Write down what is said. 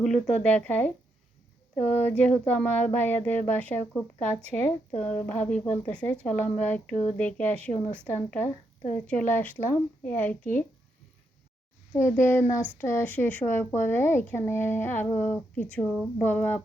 এগুলো তো দেখায়। তো যেহেতু আমার ভাইয়াদের বাসা খুব কাছে, তো ভাবি বলতেছে চলো আমরা একটু দেখে আসি অনুষ্ঠানটা। তো চলে আসলাম এই আর কি। তো এদের নাচটা শেষ হওয়ার পরে এখানে আরও কিছু বড়।